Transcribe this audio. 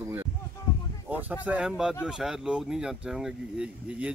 और सबसे अहम बात जो शायद लोग नहीं जानते होंगे कि ये।